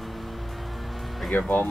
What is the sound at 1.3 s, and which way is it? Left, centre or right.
Speech, left.